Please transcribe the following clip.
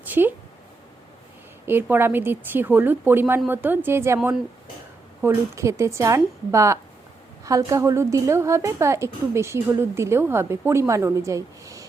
এরপর আমি দিচ্ছি হলুদ পরিমাণ মতো, যে যেমন হলুদ খেতে চান, বা হালকা হলুদ দিলেও হবে বা একটু বেশি হলুদ দিলেও হবে, পরিমাণ অনুযায়ী।